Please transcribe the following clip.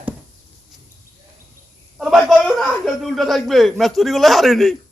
আরে ভাই কইও না, উল্টা থাকবে, ম্যাচ চুরি করলে হারেনি।